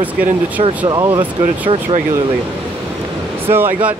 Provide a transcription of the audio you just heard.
get into church, that all of us go to church regularly. So I got